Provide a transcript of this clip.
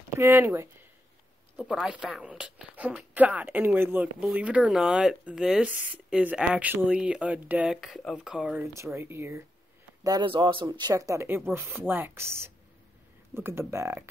Anyway, look what I found. Oh my god. Anyway, look, believe it or not, this is actually a deck of cards right here. That is awesome. Check that. It reflects. Look at the back.